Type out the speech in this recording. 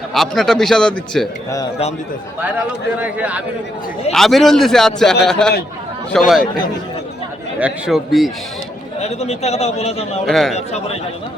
আপনারটা 20,000 দিচ্ছে। হ্যাঁ, দাম দিতেছে। আবিরুল দিছে। আচ্ছা, সবাই 120। এটা তো মিথ্যা কথা বলা যাবে না। হ্যাঁ। ব্যবসা করে এখানে না।